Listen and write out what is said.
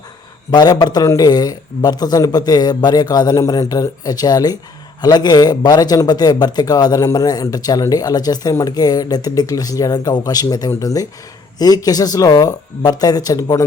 భార్య భర్తల నుండి భర్త చనిపోతే భార్య యొక్క ఆధార్ నెంబర్ ఎంటర్ చేయాలి. అలాగే భార్య చనిపోతే భర్త యొక్క ఆధార్ నెంబర్ని ఎంటర్ చేయాలండి. అలా చేస్తే మనకి డెత్ డిక్లరేషన్ చేయడానికి అవకాశం అయితే ఉంటుంది. ఈ కేసెస్లో భర్త అయితే చనిపోవడం.